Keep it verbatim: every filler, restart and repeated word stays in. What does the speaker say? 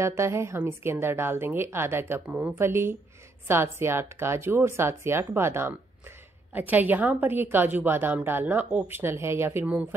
जाता है। हम इसके अंदर डाल देंगे आधा कप मूंगफली, सात से आठ काजू और सात से आठ बादाम। अच्छा, यहाँ पर ये काजू बादाम डालना ऑप्शनल है या फिर मूंगफली।